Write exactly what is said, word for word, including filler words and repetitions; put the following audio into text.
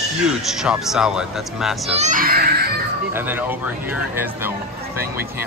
Huge chopped salad, that's massive. And then over here is the thing we can't